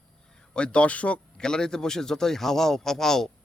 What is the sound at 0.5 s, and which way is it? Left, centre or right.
Speech, left.